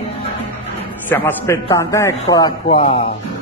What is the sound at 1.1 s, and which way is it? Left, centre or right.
Speech, centre.